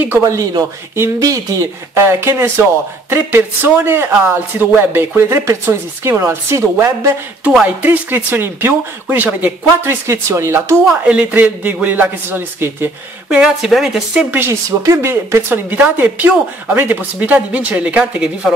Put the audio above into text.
Pinco Pallino inviti, che ne so, tre persone al sito web e quelle tre persone si iscrivono al sito web, tu hai tre iscrizioni in più, quindi avete quattro iscrizioni, la tua e le tre di quelli là che si sono iscritti. Quindi ragazzi, veramente è semplicissimo, più persone invitate più avrete possibilità di vincere le carte che vi farò.